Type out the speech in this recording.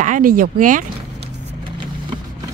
Đi dục rác.